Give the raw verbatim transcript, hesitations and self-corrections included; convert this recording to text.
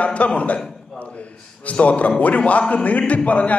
അർത്ഥമുണ്ട്. സ്തോത്രം. ഒരു വാക്ക് നീട്ടി പറഞ്ഞാൽ.